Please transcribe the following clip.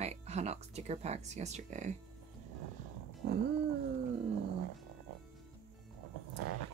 My Hanok sticker packs yesterday. Ooh.